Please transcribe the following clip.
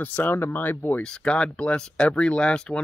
The sound of my voice. God bless every last one.